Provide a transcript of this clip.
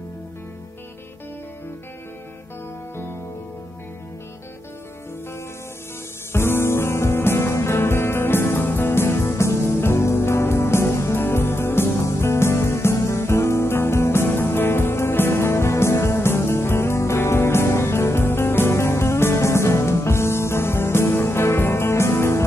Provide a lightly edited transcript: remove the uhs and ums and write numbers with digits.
(no speech)